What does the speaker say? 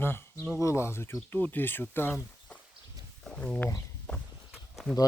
Ну, вилазить отут є, отам. О.